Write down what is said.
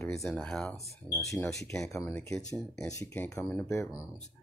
In the house. You know, she knows she can't come in the kitchen and she can't come in the bedrooms.